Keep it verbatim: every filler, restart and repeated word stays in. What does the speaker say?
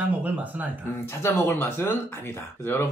먹을 맛은 아니다. 음, 찾아 먹을 맛은 아니다. 그래서 여러분.